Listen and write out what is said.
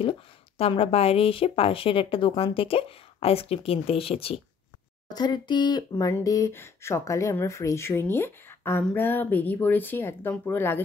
তা আমরা বাইরে এসে পাশের একটা দোকান থেকে আইসক্রিম কিনতে এসেছি। যথারীতি মানডে সকালে আমরা ফ্রেশ হয়ে নিয়ে আমরা বেরিয়ে পড়েছি, একদম পুরো লাগেজ।